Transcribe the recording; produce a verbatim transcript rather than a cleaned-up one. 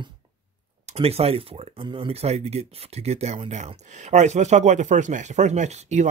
I'm excited for it. I'm, I'm excited to get to get that one down. All right, so let's talk about the first match. The first match is Eli.